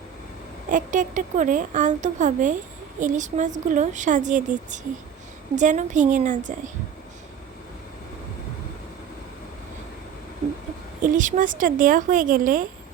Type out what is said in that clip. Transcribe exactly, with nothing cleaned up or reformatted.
একটা একটা করে আলতোভাবে ইলিশ মাছগুলো সাজিয়ে দিচ্ছি যেন ভেঙে না যায়। ইলিশ মাছটা দেয়া হয়ে গেলে।